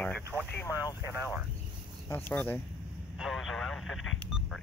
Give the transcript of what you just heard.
To 20 miles an hour. Oh, farther. Lows around 50.